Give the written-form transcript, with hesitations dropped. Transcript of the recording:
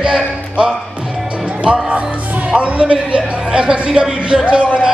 Get our limited FSCW shirts over.